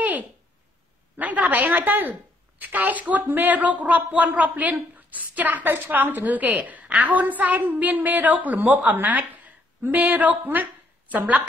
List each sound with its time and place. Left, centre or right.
1.1 s a woman's voice: right